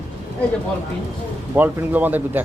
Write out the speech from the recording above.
এই যে বল পিন। বল পেনগুলো আমাদের একটু।